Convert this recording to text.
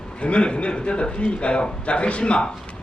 경매는 경매는 그때부터 틀리니까요. 자, 110만.